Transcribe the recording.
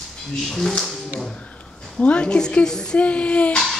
Ouais, qu'est-ce que c'est?